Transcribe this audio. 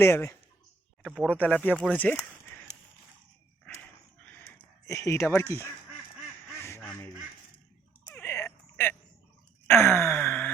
যাবে। একটা বড় তেলাপিয়া পড়েছে। এইটা আবার কি? আমেরি।